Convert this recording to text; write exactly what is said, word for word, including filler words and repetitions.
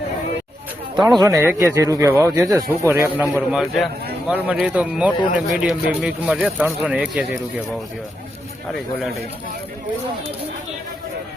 ત્રણસો ને એક્યાસી રૂપિયા ભાવ થયો છે. સુપર એક નંબર માલ છે. માલમાં જોઈએ તો મોટું ને મીડિયમ બે મિક્સમાં છે. ત્રણસો ને એક્યાસી રૂપિયા ભાવ થયો. સારી ક્વોલિટી.